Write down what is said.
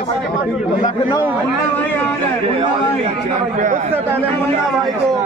लखनऊ। उससे पहले मुन्ना भाई को।